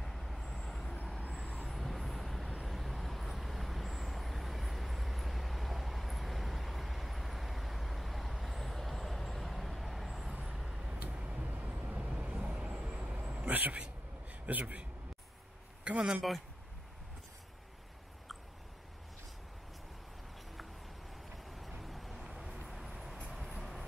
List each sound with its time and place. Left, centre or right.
0.0 s vehicle: centre
10.3 s vehicle: centre
10.9 s vehicle: centre
13.4 s a sound: right
14.4 s a man's voice: right
15.8 s a man's voice: right
21.5 s vehicle: centre